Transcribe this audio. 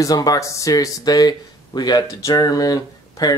Unboxing series today, we got the German pair.